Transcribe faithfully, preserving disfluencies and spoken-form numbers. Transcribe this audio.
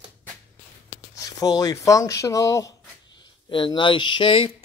It's fully functional, in nice shape.